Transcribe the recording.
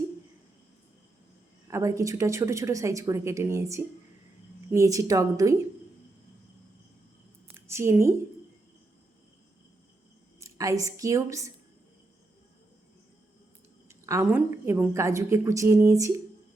আবার কিছুটা ছোট ছোট সাইজ করে কেটে নিয়েছি। নিয়েছি টক দই, চিনি, আইস কিউবস, আমন্ড এবং কাজুকে কুচিয়ে নিয়েছি।